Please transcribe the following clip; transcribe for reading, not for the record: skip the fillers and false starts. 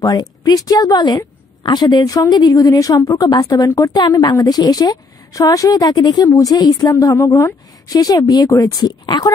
পড়ে। ক্রিস্টিয়াল বলেন, আসাদের সঙ্গে দীর্ঘদিনের সম্পর্ক বাস্তবায়ন করতে আমি বাংলাদেশে এসে সরাসরি তাকে দেখে বুঝে ইসলাম ধর্ম গ্রহণ শেষে বিয়ে করেছি। এখন।